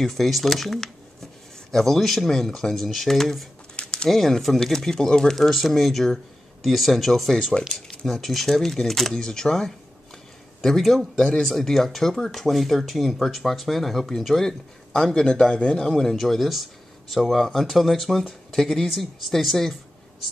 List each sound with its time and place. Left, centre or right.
0.0 s speech: centre
3.7 s a sound: centre
4.1 s speech: centre
15.8 s speech: centre